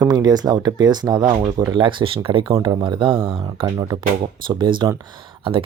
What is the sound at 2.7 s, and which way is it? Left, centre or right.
Speech, right.